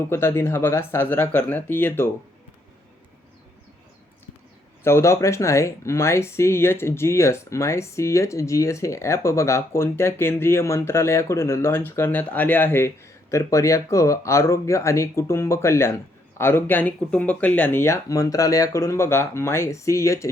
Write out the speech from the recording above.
जागरूकता दिन हा बघा साजरा करण्यात येतो. 14वा प्रश्न आहे, my CHGS हे ॲप बघा कोणत्या केंद्रीय मंत्रालयाकडून लॉन्च करण्यात आले आहे? तर पर्याय क, आरोग्य आणि कुटुंब कल्याण. आरोग्य आणि कुटुंब कल्याण या मंत्रालयाकडून बघा माय CH.